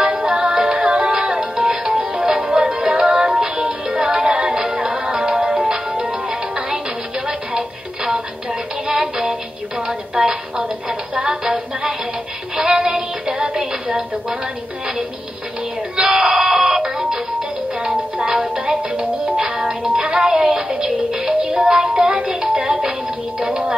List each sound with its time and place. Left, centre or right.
0.3 s music: right
7.2 s music: right
16.0 s music: right